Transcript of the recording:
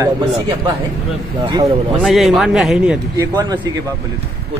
मसीह के अब्बा है। वरना ये ईमान में है ही नहीं अभी। ये कौन मसीह के बाप बोले?